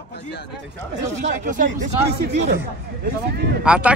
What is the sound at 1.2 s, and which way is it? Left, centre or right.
Speech, right.